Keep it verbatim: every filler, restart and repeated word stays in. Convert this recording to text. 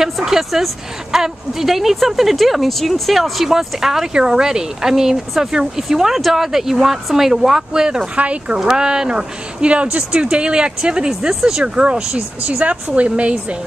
Him some kisses. Um, they need something to do. I mean, you can see how she wants to out of here already. I mean, so if you're if you want a dog that you want somebody to walk with or hike or run or, you know, just do daily activities, this is your girl. She's she's absolutely amazing.